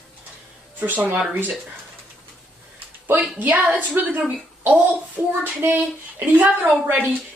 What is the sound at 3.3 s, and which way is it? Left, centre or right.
A woman's voice, right.